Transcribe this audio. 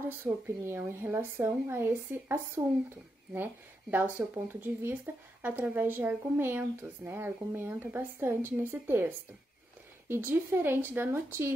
A sua opinião em relação a esse assunto, né? Dá o seu ponto de vista através de argumentos, né? Argumenta bastante nesse texto. E diferente da notícia,